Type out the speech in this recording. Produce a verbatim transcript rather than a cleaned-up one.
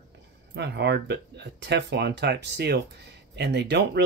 not hard, but a Teflon type seal, and they don't really